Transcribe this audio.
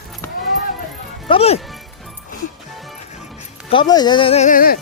Kap le. Kap le, ne, ne, ne, ne, ne.